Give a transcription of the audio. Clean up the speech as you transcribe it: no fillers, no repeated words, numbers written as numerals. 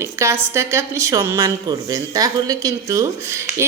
কাজটাকে আপনি সম্মান করবেন, তাহলে কিন্তু।